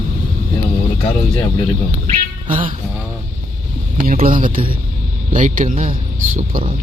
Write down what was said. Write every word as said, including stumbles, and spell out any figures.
நம்ம ஒரு கார் வந்துச்சு அப்படி இருக்கும். ஆ, எனக்குள்ள தான் கத்துது. லைட் இருந்தால் சூப்பராக.